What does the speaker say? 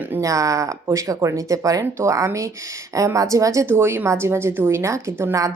পরিষ্কার করে নিতে পারেন। তো আমি মাঝে মাঝে ধুই, মাঝে মাঝে ধুই না, কিন্তু না।